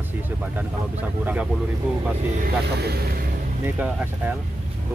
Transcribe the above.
Masih sepadan, kalau bisa kurang 30.000 masih cakep ini. Ini ke XL.